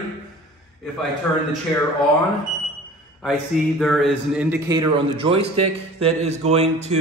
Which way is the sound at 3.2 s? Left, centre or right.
Centre.